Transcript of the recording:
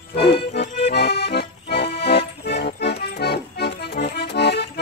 (no speech)